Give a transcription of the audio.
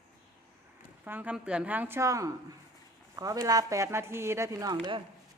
ฟังคำเตือนทางช่อง ขอเวลา8 นาทีได้พี่น้องเด้อ